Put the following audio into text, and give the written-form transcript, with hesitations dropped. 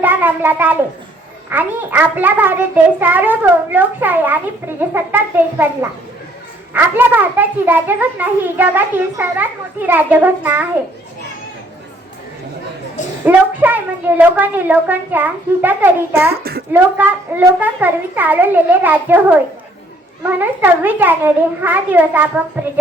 अंमलात आले आणि आपला भारत देश सार्वभौम, लोकशाही आणि प्रजासत्ताक देश बनला. आपल्या भारताची राज्यघटना ही जगातील सर्वात मोठी राज्यघटना आहे. लोकशाही म्हणजे लोकांनी लोकांच्या हिताकरिता लोकांकरवी चालवलेले राज्य होय. म्हणून 26 जानेवारी हा दिवस आपण.